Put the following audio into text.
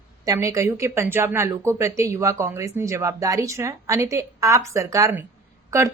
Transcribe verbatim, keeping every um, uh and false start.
તેમણે કહ્યું કે પંજાબના લોકો પ્રત્યે યુવા કોંગ્રેસની જવાબદારી છે અને તે આપ સરકારની.